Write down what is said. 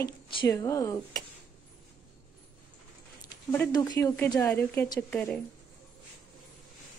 Joke. बड़े दुखी होके जा रहे हो, क्या चक्कर है?